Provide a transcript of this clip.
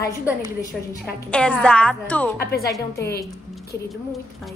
Ajudando, ele deixou a gente ficar aqui na casa. Apesar de não ter querido muito, mas...